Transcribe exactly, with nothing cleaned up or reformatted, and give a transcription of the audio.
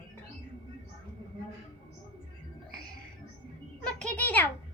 মা, খেতে দাও।